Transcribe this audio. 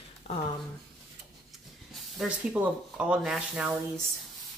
There's people of all nationalities.